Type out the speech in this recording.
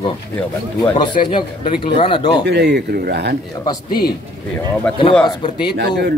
Iyo, batua. Prosesnyo dari kelurahan ado. Itu dari kelurahan. Ya, pasti. Iyo, batua. Kenapa seperti itu?